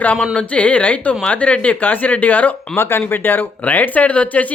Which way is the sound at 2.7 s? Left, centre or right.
Left.